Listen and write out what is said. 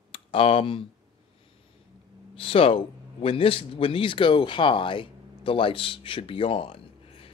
So when these go high, the lights should be on.